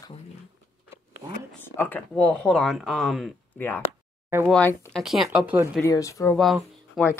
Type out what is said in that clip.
What? Okay, well, hold on. Yeah. Alright, well, I can't upload videos for a while. Well, I